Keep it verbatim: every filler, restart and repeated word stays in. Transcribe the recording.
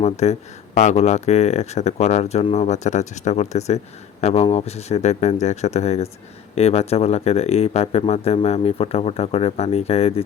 মধ্যে পাগুলাকে একসাথে করার জন্য বাচ্চাটা চেষ্টা করতেছে এবং অবশেষে দেখবেন যে একসাথে হয়ে গেছে। এই বাচ্চাগুলোকে এই পাইপের মাধ্যমে আমি ফোঁটা ফোঁটা করে পানি খাইয়ে দিচ্ছি।